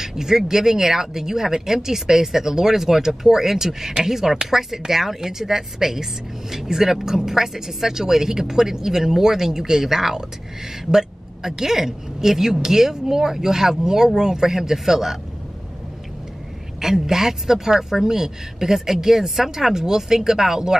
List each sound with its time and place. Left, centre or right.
0.0 s a woman's voice: centre
16.8 s a woman's voice: centre